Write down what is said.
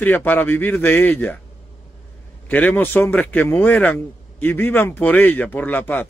Para vivir de ella. Queremos hombres que mueran y vivan por ella, por la patria.